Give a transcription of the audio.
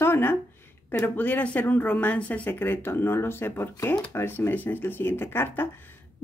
Pero pudiera ser un romance secreto, no lo sé por qué. A ver si me dicen la siguiente carta.